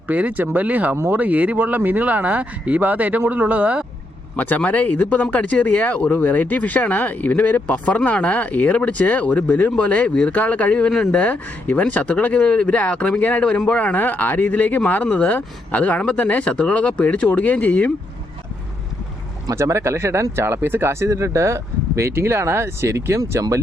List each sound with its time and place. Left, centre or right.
0.1 s speech: right
4.4 s speech: left
19.5 s speech: right